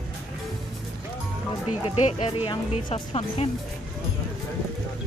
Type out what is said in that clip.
Lebih gede dari yang di Sasvanhen.